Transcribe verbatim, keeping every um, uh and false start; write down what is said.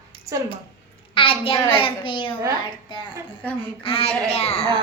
चल मग. आत्या, मला पिऊ वाटतं. आत्या.